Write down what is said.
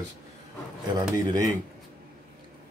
And I needed ink.